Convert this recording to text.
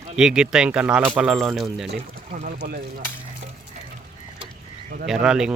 ఈ గిత్త ఇంకా నాలుగు పళ్ళలోనే ఉందండి. ఎర్ర.